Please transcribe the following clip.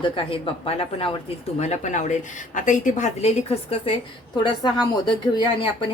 मोदक आहेत, बाप्पाला पण आवडतील, तुम्हाला पण आवडेल. आता इथे भाजलेली खसखस आहे, थोडासा हा मोदक घेऊया आणि आपण.